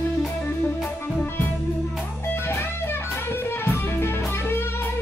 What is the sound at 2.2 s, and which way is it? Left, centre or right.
Music, left.